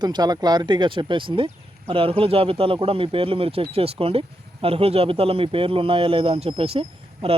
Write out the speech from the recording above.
చాలా క్లారిటీగా చెప్పేసింది. మరి అర్హుల జాబితాలో కూడా మీ పేర్లు మీరు చెక్ చేసుకోండి. అర్హుల జాబితాలో మీ పేర్లు ఉన్నాయా లేదా అని చెప్పేసి. మరి.